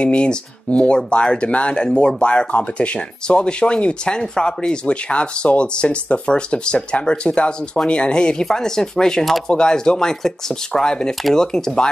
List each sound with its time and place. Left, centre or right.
0.0 s speech: left